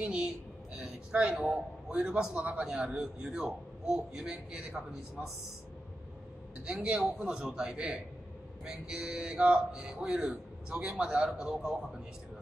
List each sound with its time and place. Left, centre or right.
0.0 s a woman's voice: centre
0.7 s a sound: centre
1.3 s a man's voice: centre
6.6 s a man's voice: centre